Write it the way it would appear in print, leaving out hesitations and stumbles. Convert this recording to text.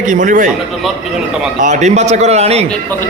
কি মনির ভাই? সামনে একটা নর, পিছনে একটা মাদি। আর ডিম বাচ্চা করা রানিং? 100%।